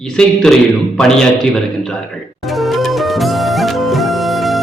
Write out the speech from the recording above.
இசைத்துறையிலும் பணியாற்றி வருகின்றார்கள்.